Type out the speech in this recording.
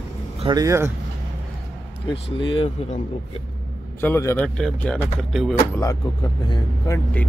खड़ी है, तो इसलिए फिर हम रुके। चलो ज़्यादा टाइम ज़्यादा करते हुए व्लॉग को करते हैं कंटिन्यू।